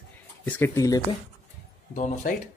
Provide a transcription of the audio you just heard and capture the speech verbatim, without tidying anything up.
इसके टीले पे दोनों साइड।